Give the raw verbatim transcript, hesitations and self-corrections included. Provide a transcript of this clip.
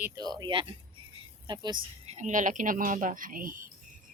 Dito, ayan. Tapos, ang lalaki ng mga bahay.